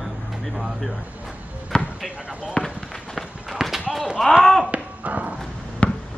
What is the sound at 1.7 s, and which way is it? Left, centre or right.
Basketball bounce, centre.